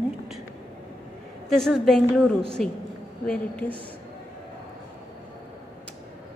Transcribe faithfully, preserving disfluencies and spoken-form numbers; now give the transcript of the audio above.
This is Bengaluru, see where it is.